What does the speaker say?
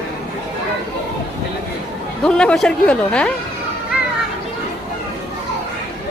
দোলনা বসার কি হলো? হ্যাঁ।